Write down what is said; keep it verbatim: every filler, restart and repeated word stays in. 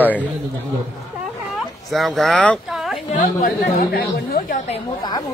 Sao khóc? Sao khóc? Trời ơi, nhớ Quỳnh, Quỳnh hứa cho tiền mua tỏi mua.